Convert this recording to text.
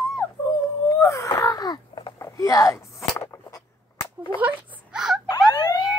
Yes. What?